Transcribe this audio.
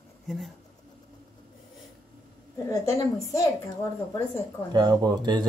Pero lo tiene muy cerca, gordo, por eso esconde. Claro, porque ustedes.